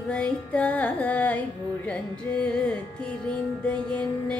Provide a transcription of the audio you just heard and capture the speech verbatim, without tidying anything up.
வைத்தாய் உழன்று திரிந்த என்னை.